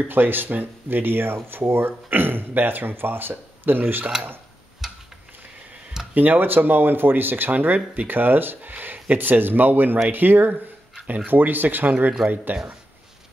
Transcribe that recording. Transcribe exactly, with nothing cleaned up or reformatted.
Replacement video for bathroom faucet, the new style. You know it's a Moen forty-six hundred because it says Moen right here and forty-six hundred right there.